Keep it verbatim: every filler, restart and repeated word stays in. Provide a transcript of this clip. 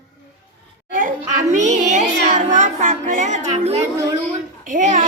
आम्ही हे सर्व पाकळ्या जोडून हे.